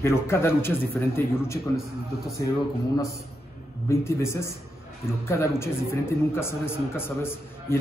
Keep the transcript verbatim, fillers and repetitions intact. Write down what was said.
Pero cada lucha es diferente. Yo luché con el doctor Cerebro como unas veinte veces, pero cada lucha es diferente, nunca sabes, nunca sabes. Y el